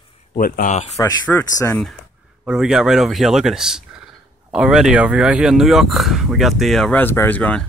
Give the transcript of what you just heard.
With fresh fruits. And what do we got right over here? Look at this. Already over here, right here in New York, we got the raspberries growing.